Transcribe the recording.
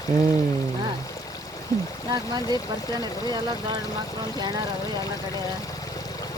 ನಾಲ್ಕು ಮಂದಿ ಪರ್ಸನ್ ಇದ್ರು, ಎಲ್ಲ ದೊಡ್ಡ ಮಕ್ಕಳು ಶಾಣ್ಯರು ಎಲ್ಲ ಕಡೆ.